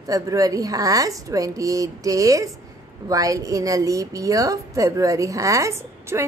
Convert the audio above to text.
February has 28 days, while in a leap year, February has